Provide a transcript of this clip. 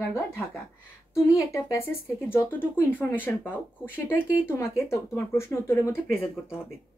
ঢাকা। তুমি একটা প্যাসেজ থেকে যতটুকু ইনফরমেশন পাও, সেটাকেই তোমাকে তোমার প্রশ্ন উত্তরের মধ্যে প্রেজেন্ট করতে হবে।